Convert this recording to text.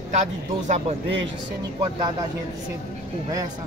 Tá de 12 a bandeja, sendo em quantidade a gente sempre conversa.